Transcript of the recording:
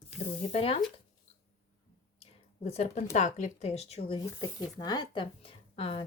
Другий варіант. Лицар Пентаклів теж чоловік такий, знаєте,